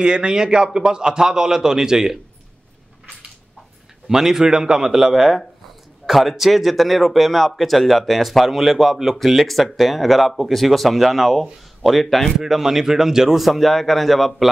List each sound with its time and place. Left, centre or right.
0.0 s a man's voice: right
4.1 s a man's voice: centre
13.4 s a man's voice: centre